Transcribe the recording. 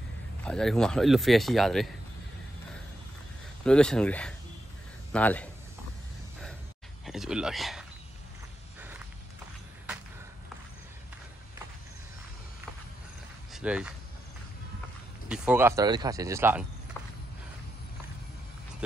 ꯐꯖꯔꯦ, ꯍꯨꯃꯥꯡ ꯂꯣꯏ ꯂꯨꯞꯄꯦ, ꯁꯤ ꯌꯥꯗ꯭ꯔꯦ, ꯂꯣꯏ ꯂꯣꯏꯁꯟꯈ꯭ꯔꯦ, ꯅꯥꯜꯂꯦ꯫ ꯑꯩꯁꯨ ꯎꯠꯂꯛꯑꯒꯦ꯫ ꯁꯤ ꯂꯩꯔꯤꯁꯦ꯫ ꯕꯤꯐꯣꯔꯒ ꯑꯥꯐꯇꯔꯒꯗꯤ ꯈꯔ ꯆꯦꯟꯖꯦꯁ ꯂꯥꯛꯑꯅꯤ꯫